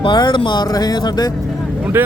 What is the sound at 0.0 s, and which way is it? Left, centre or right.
Speech, left.